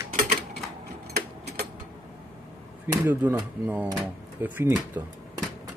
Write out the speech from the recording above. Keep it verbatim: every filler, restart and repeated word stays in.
Figlio di una... No, è finito.